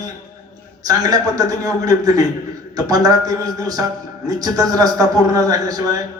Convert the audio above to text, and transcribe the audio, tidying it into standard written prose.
चांगल्या पद्धतीने उघडीप दिली तर 15 ते 20 दिवसात निश्चितच रस्ता पूर्ण झाल्याशिवाय.